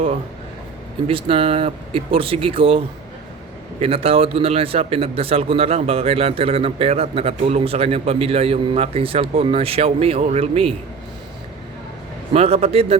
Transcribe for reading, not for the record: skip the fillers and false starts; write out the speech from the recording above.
Imbis na ipursige ko, pinatawad ko na lang siya, pinagdasal ko na lang, baka kailangan talaga ng pera at nakatulong sa kanyang pamilya yung aking cellphone na Xiaomi o Realme. Mga kapatid,